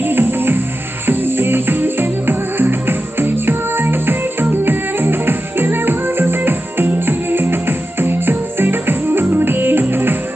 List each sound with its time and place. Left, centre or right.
0.0 s music: right